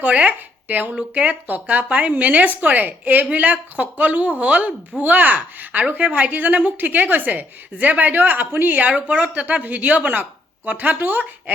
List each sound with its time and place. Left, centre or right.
0.0 s speech: right
9.0 s speech: right